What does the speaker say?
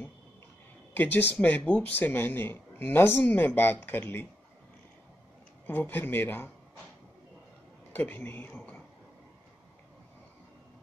कि जिस महबूब से मैंने नज़्म में बात कर ली वो फिर मेरा कभी नहीं होगा।